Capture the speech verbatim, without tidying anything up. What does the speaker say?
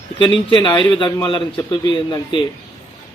ఇక్కడి నుంచే నా ఆయుర్వేద అభిమానులను చెప్పేది ఏంటంటే.